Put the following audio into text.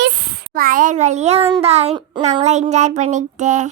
வயல் வழியே வந்தோம் நாங்களாம் என்ஜாய் பண்ணிக்கிட்டு.